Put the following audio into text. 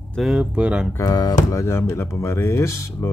Terperangkap. Pelajar ambillah pembaris.